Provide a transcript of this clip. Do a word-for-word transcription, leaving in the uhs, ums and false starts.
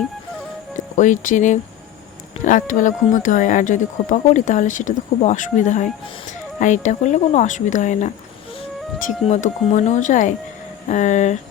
তো ওই ট্রেনে রাত্রিবেলা ঘুমোতে হয়, আর যদি খোপা করি তাহলে সেটা তো খুব অসুবিধা হয়, আর এটা করলে কোনো অসুবিধা হয় না, ঠিক মতো ঘুমানোও যায় আর।